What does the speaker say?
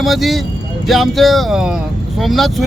मध्ये जे आमचे सोमनाथ.